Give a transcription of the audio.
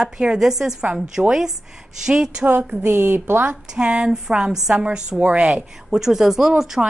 Up here, this is from Joyce. She took the block 10 from Summer Soiree, which was those little triangles.